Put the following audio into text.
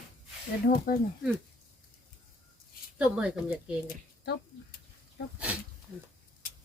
เดือน 6 แล้วนี่ ต้มเมื่อยก็มันอยากเกงกัน ต้ม ต้ม.